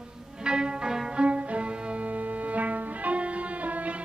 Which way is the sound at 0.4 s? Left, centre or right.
Right.